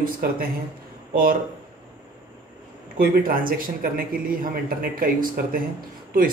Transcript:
Use करते हैं और कोई भी ट्रांजैक्शन करने के लिए हम इंटरनेट का यूज़ करते हैं। तो।